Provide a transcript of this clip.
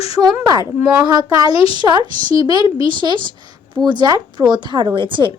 সোমবার মহাকালেশ্বর শিবের বিশেষ পূজার প্রথা রয়েছে।